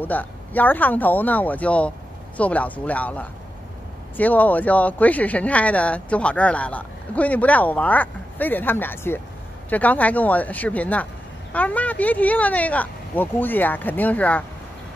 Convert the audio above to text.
的。要是烫头呢，我就做不了足疗了。结果我就鬼使神差的就跑这儿来了。闺女不带我玩儿，非得他们俩去。这刚才跟我视频呢，他说妈别提了那个，我估计啊肯定是。